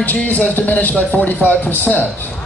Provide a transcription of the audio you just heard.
Refugees has diminished by 45%.